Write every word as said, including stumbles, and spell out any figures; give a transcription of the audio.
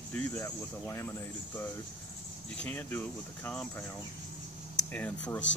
Do that with a laminated bow. You can't do it with a compound. And for a